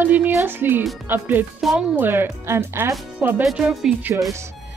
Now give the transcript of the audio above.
Continuously update firmware and app for better features.